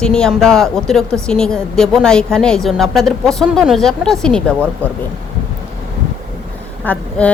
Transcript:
চিনি আমরা অতিরিক্ত চিনি দেব না এখানে, এই জন্য আপনাদের পছন্দ অনুযায়ী আপনারা চিনি ব্যবহার করবেন। আর